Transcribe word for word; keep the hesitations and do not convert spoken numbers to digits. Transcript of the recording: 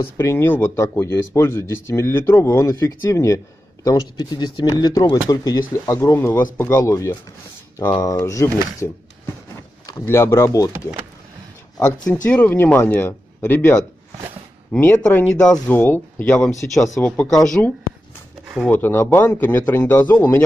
Спринил вот такой я использую, десятимиллилитровый, он эффективнее, потому что пятидесятимиллилитровый только если огромное у вас поголовье а, живности для обработки. Акцентирую внимание, ребят, метронидазол, я вам сейчас его покажу. Вот она банка, метронидазол. У меня